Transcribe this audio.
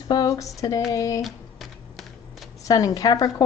Folks, today. Sun in Capricorn.